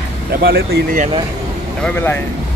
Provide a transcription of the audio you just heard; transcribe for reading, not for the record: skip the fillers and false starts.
แต่ว่าเลยตีเนียนนะแต่ไม่เป็นไร